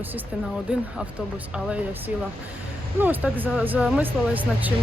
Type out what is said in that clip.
Сісти на один автобус, але я сіла. Ну, ось так замислилась над чим.